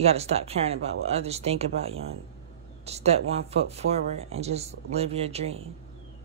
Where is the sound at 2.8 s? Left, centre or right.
Right.